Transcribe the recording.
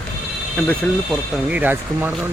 ഞാൻ ബസ്സിൽ നിന്ന് പുറത്തിറങ്ങി രാജ്കുമാർ.